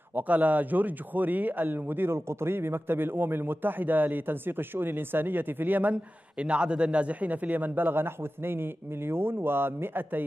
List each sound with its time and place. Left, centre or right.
0.1 s speech: right